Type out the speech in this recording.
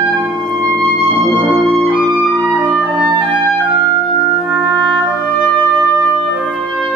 (no speech)